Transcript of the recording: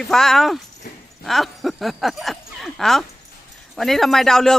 ฟ้าเอา เอา เอา วันนี้ทำไมดาวเรือง